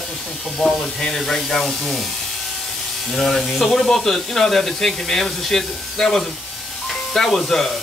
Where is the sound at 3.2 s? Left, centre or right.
Centre.